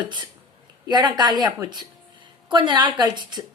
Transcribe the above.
இடம் காலியாக போச்சு. கொஞ்ச நாள் கழிச்சிச்சு.